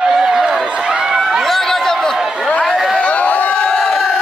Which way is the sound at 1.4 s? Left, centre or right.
Centre.